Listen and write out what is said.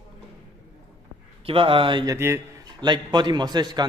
Kiba yate like body massage khan.